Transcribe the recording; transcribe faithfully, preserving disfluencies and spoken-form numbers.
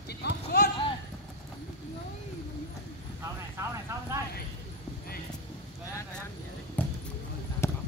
Sau này, sau này, sau đây.